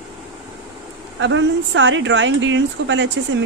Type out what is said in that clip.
अब हम इन सारे ड्राई इंग्रेडिएंट्स को पहले अच्छे से